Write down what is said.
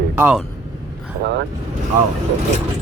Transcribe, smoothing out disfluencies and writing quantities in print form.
అవును. అవును.